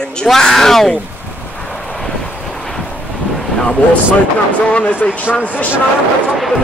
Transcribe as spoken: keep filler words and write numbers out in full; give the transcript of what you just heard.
Wow! Now more smoke comes on as they transition over the top of the